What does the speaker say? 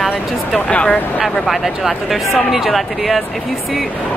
Just don't ever, ever buy that gelato. There's so many gelaterias. If you see